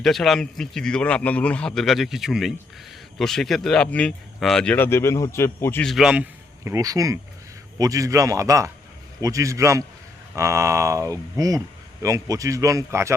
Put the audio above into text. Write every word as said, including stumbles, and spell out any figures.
এটা ছাড়া আপনি কী দিতে পারেন? আপনার ধরুন হাতের কাছে কিছু নেই, তো সেক্ষেত্রে আপনি যেটা দেবেন হচ্ছে পঁচিশ গ্রাম রসুন, পঁচিশ গ্রাম আদা, পঁচিশ গ্রাম গুড় এবং পঁচিশ গ্রাম কাঁচা।